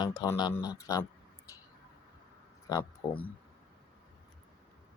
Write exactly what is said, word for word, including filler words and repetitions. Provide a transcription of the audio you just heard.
เท่านั้นนะครับ ครับผม